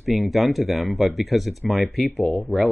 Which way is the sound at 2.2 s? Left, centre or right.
Left.